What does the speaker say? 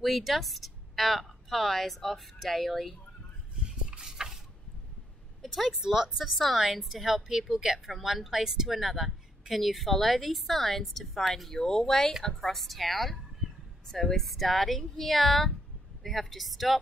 We dust our pies off daily. It takes lots of signs to help people get from one place to another. Can you follow these signs to find your way across town? So we're starting here. We have to stop.